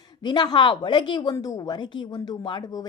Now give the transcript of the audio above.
ವಿನಃ ಒಳಗೆ ಒಂದು ಹೊರಗೆ ಒಂದು ಮಾಡುವವರಿಗೆ.